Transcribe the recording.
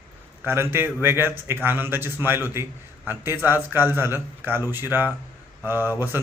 कारण ते वेगळ्याच एक आनंदाची स्माईल होती. आणि तेच आज काल झालं. काल उशिरा वसंत.